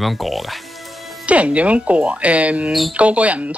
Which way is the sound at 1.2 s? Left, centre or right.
Right.